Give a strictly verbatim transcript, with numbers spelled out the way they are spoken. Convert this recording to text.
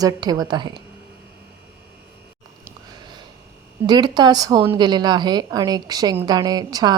ठेवत आहे. दीड तास होऊन गेलेला आहे आणि शेंगदाणे छान.